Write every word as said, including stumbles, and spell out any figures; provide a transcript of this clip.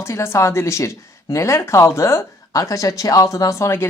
ile sadeleşir. Neler kaldı? Arkadaşlar Ç altıdan sonra gelen